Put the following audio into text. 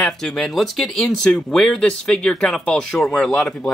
Have to, man. Let's get into where this figure kind of falls short, where a lot of people